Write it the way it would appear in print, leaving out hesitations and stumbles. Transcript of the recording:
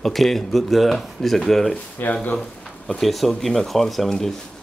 Okay, good girl. This is a girl, right? Yeah, girl. Okay, so give me a call in 7 days.